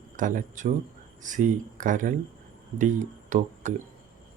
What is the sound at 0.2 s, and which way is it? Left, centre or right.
Speech, right.